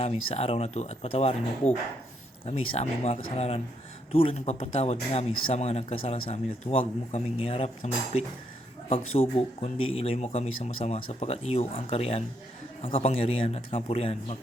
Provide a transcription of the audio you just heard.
Namin sa araw na to at patawarin mo po kami sa aming mga kasalanan tulad ng papatawad namin sa mga nagkasala sa amin, at huwag mo kaming iharap sa mahigpit pagsubok, kundi ilayo mo kami sa masama, sapagkat iyo ang kaharian, ang kapangyarihan at kapurihan.